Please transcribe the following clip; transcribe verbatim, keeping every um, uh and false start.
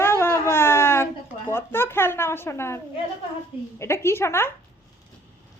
বাবা, কত খেলনা আমার সোনার। এটা কি সোনা?